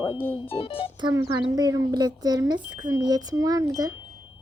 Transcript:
Gelecek. Tamam efendim, buyurun biletlerimiz. Kızım, biletim var mıydı?